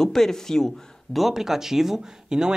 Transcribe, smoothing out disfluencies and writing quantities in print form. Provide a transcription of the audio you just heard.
Do perfil do aplicativo e não é.